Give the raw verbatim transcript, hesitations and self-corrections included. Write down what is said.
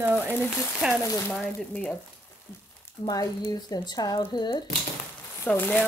And it just kind of reminded me of my youth and childhood. So now.